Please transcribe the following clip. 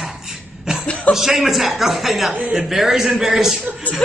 The shame attack. Okay, now it varies and varies.